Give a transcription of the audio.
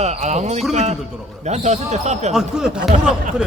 안 오니까 그런 느낌 들더라. 그래. 내한테 왔을 때 쏴. 아 그래 다 돌아 그래.